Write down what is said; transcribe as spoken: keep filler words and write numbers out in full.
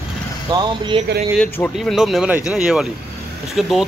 काम अब ये करेंगे, ये छोटी विंडो हमने बनाई थी ना ये वाली, इसके दो।